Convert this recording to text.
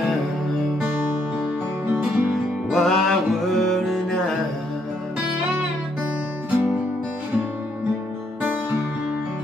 Why worry now?